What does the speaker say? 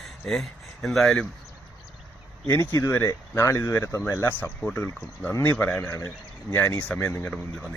എന്തായാലും എനിക്കിതുവരെ നാളിതുവരെ തന്ന എല്ലാ സപ്പോർട്ടുകൾക്കും നന്ദി പറയാനാണ് ഞാൻ ഈ സമയം നിങ്ങളുടെ മുന്നിൽ വന്നിരിക്കുന്നത്.